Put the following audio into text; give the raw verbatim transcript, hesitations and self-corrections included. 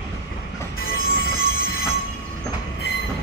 (no speech)